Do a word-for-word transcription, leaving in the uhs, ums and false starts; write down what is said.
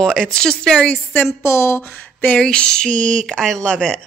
It's just very simple, very chic. I love it.